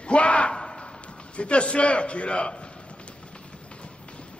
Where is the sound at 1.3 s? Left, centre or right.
Left.